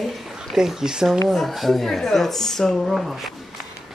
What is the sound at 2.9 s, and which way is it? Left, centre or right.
Speech, centre.